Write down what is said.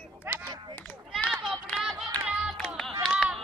Brawo, brawo, brawo, brawo!